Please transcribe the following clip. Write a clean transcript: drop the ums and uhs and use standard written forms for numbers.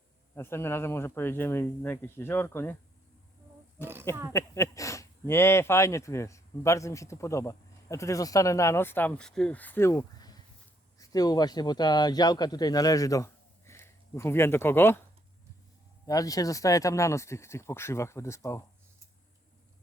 Następnym razem może pojedziemy na jakieś jeziorko, nie? Tak. Nie, fajnie tu jest. Bardzo mi się tu podoba. Ja tutaj zostanę na noc, tam z tyłu. Z tyłu właśnie, bo ta działka tutaj należy do... Już mówiłem do kogo. Ja dzisiaj zostaję tam na noc w tych pokrzywach, będę spał.